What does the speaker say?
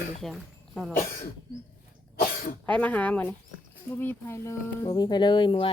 ดิฉันเอาลง ไผมาหาหมดนี่ บ่มีไผเลย บ่มีไผเลยเมื่อวาน